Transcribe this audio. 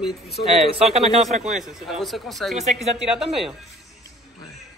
É, só que naquela frequência. Aí você consegue. Se você quiser tirar também, ó.